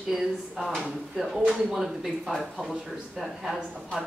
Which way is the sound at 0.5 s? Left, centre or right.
Centre.